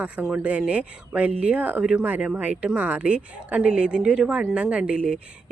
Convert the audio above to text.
മാസം കൊണ്ട് തന്നെ വലിയ ഒരു മരമായിട്ട് മാറി. കണ്ടില്ലേ ഇതിന്റെ ഒരു വണ്ണം കണ്ടില്ലേ?